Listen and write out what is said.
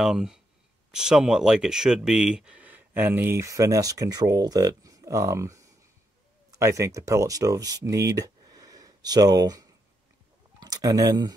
Somewhat like it should be, and the finesse control that I think the pellet stoves need. So, and then